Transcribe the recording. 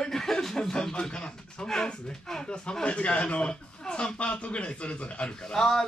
3番かな。 3番ですね。僕は3番。違う、3パートぐらいそれぞれあるから。あ。